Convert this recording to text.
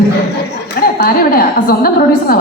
ഇവിടെ താരെവിടെയാ? സ്വന്തം പ്രൊഡ്യൂസറാ.